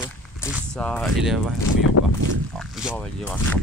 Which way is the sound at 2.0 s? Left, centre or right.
Left.